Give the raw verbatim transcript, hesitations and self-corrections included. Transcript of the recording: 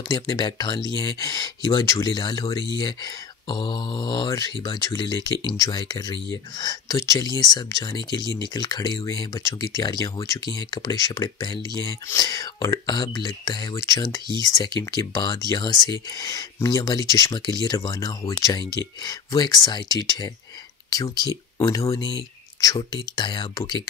अपने अपने बैग ठान लिए हैं। हिबा झूले लाल हो रही है और हिबा झूले लेके इंजॉय कर रही है। तो चलिए सब जाने के लिए निकल खड़े हुए हैं। बच्चों की तैयारियां हो चुकी हैं, कपड़े शपड़े पहन लिए हैं और अब लगता है वो चंद ही सेकंड के बाद यहाँ से मियाँ वाली चश्मा के लिए रवाना हो जाएंगे। वो एक्साइटेड है क्योंकि उन्होंने छोटे ताया अब्बू के।